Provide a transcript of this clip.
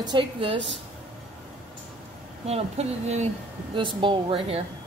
Take this, I'm going to put it in this bowl right here.